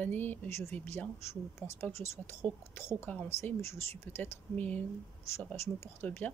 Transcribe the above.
Années, je vais bien, je pense pas que je sois trop, trop carencée, mais je le suis peut-être, mais ça va, je me porte bien.